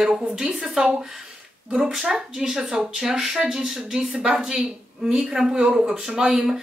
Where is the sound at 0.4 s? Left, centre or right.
Centre.